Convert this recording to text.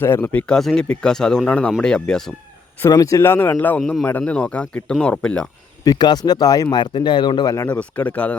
ആയിരുന്നു. പിക്കാസെങ്കിൽ പിക്കാസ്. അതുകൊണ്ടാണ് നമ്മുടെ ഈ അഭ്യാസം. ശ്രമിച്ചില്ല എന്ന് വേണ്ട, ഒന്നും മെടന്തി നോക്കാം, കിട്ടുന്ന ഉറപ്പില്ല. പിക്കാസിന്റെ തായ് മരത്തിന്റെ ആയതുകൊണ്ട് വല്ലാണ്ട് റിസ്ക് എടുക്കാതെ.